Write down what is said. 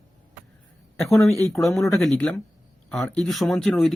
এখন আমি এই ক্রয় মূল্যটাকে লিখলাম, আর এই যে সমান চিহ্ন ওই।